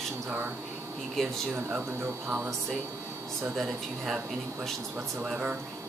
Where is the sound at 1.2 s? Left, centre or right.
Centre.